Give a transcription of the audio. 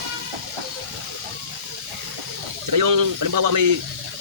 Saka yung halimbawa may